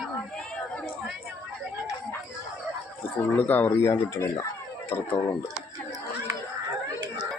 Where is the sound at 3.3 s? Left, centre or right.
Left.